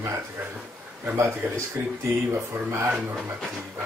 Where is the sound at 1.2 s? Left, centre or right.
Right.